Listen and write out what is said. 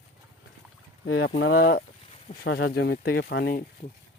এই আপনারা শশার জমির থেকে পানি।